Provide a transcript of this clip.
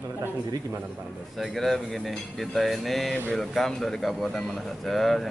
Pemerintah sendiri gimana, Pak? Saya kira begini, kita ini welcome dari kabupaten mana saja.